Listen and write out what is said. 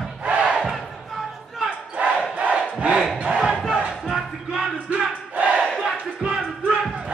Yeah.